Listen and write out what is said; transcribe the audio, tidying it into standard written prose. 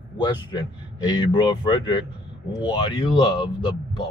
Question. Hey, bro Frederick, why do you love the